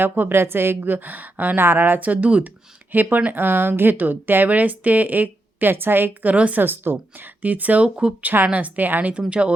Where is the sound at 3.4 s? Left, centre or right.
Right.